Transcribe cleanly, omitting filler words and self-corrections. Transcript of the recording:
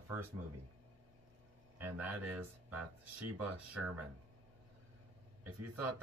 First movie, and that is Bathsheba Sherman. If you thought